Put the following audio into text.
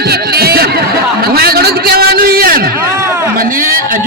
હું આગળ જ કહેવાનું યાર. મને.